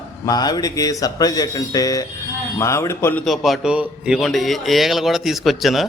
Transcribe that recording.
మా ఆవిడికి సర్ప్రైజ్ ఏంటంటే మామిడి పళ్ళుతో పాటు ఇదిగోండి ఈగలు కూడా తీసుకొచ్చాను.